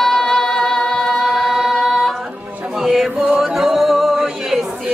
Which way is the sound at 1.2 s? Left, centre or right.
Centre.